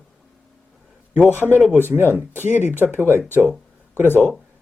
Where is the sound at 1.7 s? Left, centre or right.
Right.